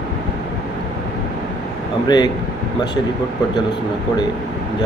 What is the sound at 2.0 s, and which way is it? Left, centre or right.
Speech, centre.